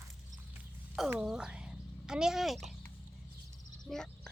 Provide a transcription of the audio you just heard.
เออ อันนี้ไอ้ เนี่ย